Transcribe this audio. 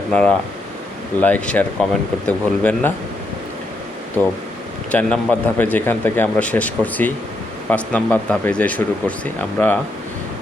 আপনারা like, share, comment করতে ভুলবেন না। তো 4 নম্বর ধাপে যেখান থেকে আমরা শেষ করছি, 5 নম্বর ধাপে যে শুরু করছি আমরা।